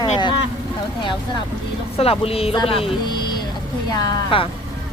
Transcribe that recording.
ในภาคแถวแถวสระบุรี สระบุรีลพบุรี สระบุรีอยุธยา ค่ะ